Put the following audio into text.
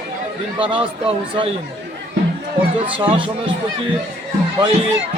দিন বানাস্তা হুসাইন হজরত শাহ সমেশ ফকির ভাই।